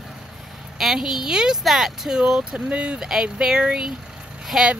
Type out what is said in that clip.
And he used that tool to move a very heavy